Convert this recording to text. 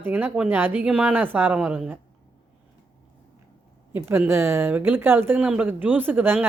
பார்த்திங்கன்னா கொஞ்சம் அதிகமான சாரம் வருங்க. இப்போ இந்த வெயில் காலத்துக்கு நம்மளுக்கு ஜூஸுக்கு தாங்க.